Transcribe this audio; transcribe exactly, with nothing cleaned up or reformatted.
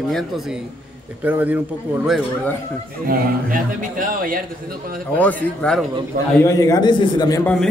Y espero venir un poco luego, ¿verdad? Sí, ya está invitado a Vallarta, usted no conoce. Oh, sí, claro. Ahí va a llegar, dice, si también va a México.